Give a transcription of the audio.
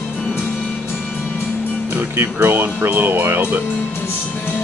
It'll keep growing for a little while, but.